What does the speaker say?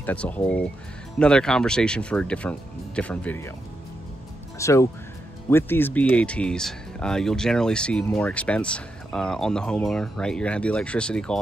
That's a whole another conversation for a different video. So with these BATs, you'll generally see more expense on the homeowner, right? You're gonna have the electricity cost.